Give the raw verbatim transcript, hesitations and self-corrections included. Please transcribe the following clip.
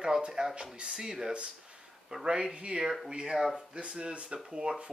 To actually see this, but right here we have, this is the port.